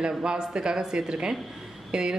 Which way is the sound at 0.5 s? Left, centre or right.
Centre.